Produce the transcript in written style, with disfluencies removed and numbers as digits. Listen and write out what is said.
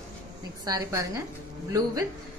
Next saree பாருங்க, blue with